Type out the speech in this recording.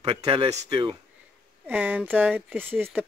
Patele stew. And this is the